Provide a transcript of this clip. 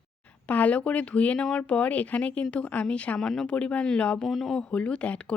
ভালো করে ধুয়ে নেওয়ার পর এখানে কিন্তু আমি সামান্য পরিমাণ লবণ ও হলুদ অ্যাড করে।